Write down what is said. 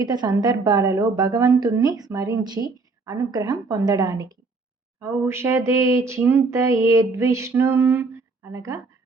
వివిధ సందర్భాలలో భగవంతుణ్ణి స్మరించి అనుగ్రహం పొందడానికి. ఔషధే చింతయేద్విష్ణుం అనగా.